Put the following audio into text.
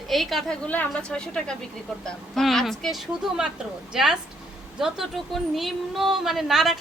এই কাঁথাগুলো আমরা 600 টাকা বিক্রি করতাম, আজকে শুধুমাত্র জাস্ট যতটুকু নিম্ন মানে না রাখলে।